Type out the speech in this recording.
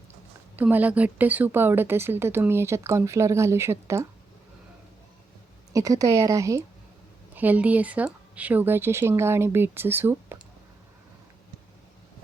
तुम्हाला घट्ट सूप आवडत असेल तर तुम्ही याच्यात कॉर्नफ्लॉवर घालू शकता. इथं तयार आहे हेल्दी असं शेवगाच्या शेंगा आणि बीटचं सूप.